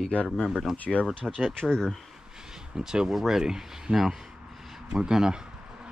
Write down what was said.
You got to remember, don't you ever touch that trigger until we're ready. Now, we're gonna